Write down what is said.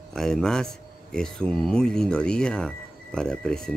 Además, es un muy lindo día para presentar.